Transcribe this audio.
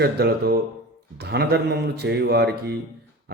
శ్రద్ధలతో దానధర్మములు చేయువారికి.